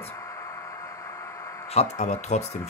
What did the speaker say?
Hat aber trotzdem